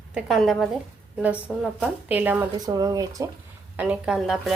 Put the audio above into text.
तर कांद्यामध्ये लसूण आपण तेलामध्ये सोडून घ्यायची आणि कांदा आपल्याला.